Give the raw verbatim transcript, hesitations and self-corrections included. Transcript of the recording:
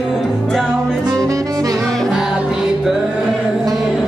Down Richards. Happy birthday.